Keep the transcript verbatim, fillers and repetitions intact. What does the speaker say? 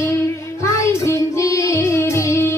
Hai jinjiri.